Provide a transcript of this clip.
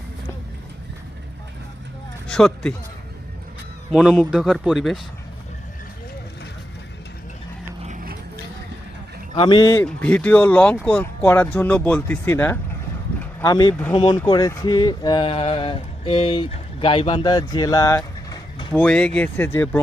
সত্যি মনোমুগ্ধকর পরিবেশ। আমি ভিডিও লং করার জন্য বলতেছি না, আমি ভ্রমণ করেছি এই গাইবান্ধা জেলা বয়ে গেছে যে।